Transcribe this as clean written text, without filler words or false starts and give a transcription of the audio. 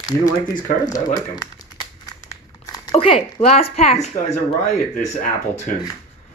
You don't like these cards? I like them. Okay, last pack. This guy's a riot, this Appletun.